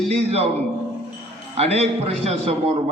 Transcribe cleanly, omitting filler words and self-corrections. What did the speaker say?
दिल्ली जाऊन अनेक प्रश्न समोर.